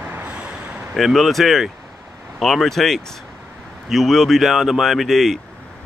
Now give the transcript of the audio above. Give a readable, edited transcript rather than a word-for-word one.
And military, armored tanks, you will be down to Miami-Dade.